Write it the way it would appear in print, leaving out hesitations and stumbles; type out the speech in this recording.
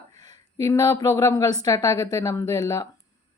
ಇನ್ನು ಪ್ರೋಗ್ರಾಮ್ಗಳು ಸ್ಟಾರ್ಟ್ ಆಗುತ್ತೆ ನಮ್ಮದು ಎಲ್ಲ.